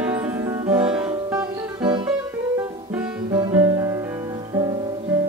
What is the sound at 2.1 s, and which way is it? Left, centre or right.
Music, centre.